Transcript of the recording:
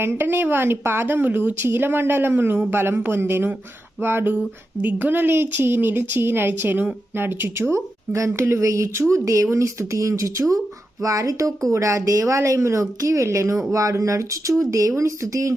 వెంటనే వాని పాదములు చీలమండలమును బలం పొందెను. వాడు దిగ్గున లేచి నిలిచి నడిచెను. నడుచుచు గంతులు వేయుచు దేవుని స్తుతించుచు వారితో కూడా దేవాలయములోకి వెళ్ళెను. వాడు నడుచుచు దేవుని.